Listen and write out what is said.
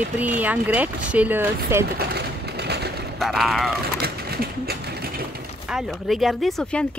J'ai pris en grec chez le Cèdre. Alors, regardez Sofiane.